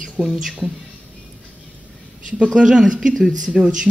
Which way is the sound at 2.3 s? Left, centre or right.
Right.